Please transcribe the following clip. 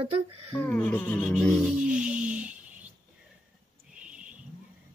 Tuh. Udah.